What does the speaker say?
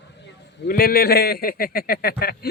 Ulelele.